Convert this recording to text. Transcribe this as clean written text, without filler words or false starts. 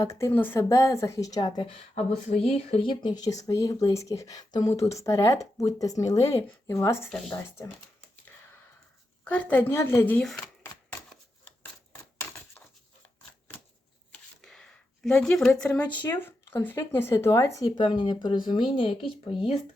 Активно себе захищати або своїх рідних чи своїх близьких. Тому тут вперед, будьте сміливі, і у вас все вдасться. Карта дня для дів. Для дів рицар мечів, конфліктні ситуації, певні непорозуміння, якісь поїздки.